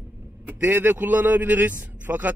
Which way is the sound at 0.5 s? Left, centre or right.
Right.